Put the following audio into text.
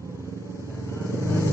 (no speech)